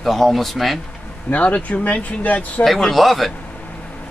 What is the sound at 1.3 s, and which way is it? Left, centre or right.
Speech, left.